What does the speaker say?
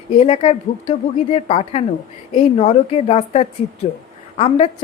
এলাকার ভুক্তভোগীদের পাঠানো এই নরকের রাস্তার চিত্র। আমরা।